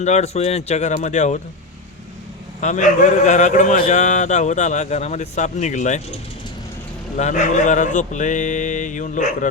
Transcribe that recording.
अडसुळे यांच्या घरामध्ये आहोत. हा मेंबर घराकडे माझ्या धावत आला. घरामध्ये साप निघलाय. लहान मुलं घरात झोपले. येऊन लवकरात.